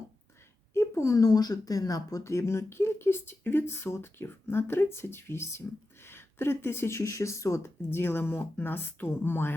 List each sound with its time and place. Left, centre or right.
0.7 s a sound: left
1.1 s speech: left
2.2 s speech: left